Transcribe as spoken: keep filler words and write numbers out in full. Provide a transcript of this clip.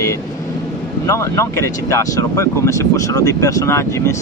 No, non che recitassero, poi come se fossero dei personaggi messi.